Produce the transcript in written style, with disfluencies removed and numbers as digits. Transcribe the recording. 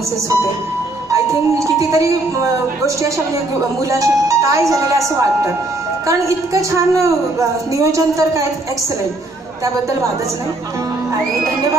होते. I think कितीतरी गोष्टी अशा म्हणजे मुलं अशी काय झालेल्या असं वाटतं, कारण इतकं छान नियोजन तर काय एक्सलंट, त्याबद्दल वादच नाही. आणि धन्यवाद.